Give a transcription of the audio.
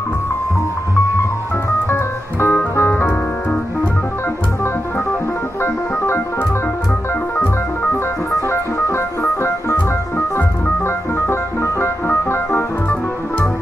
(no speech)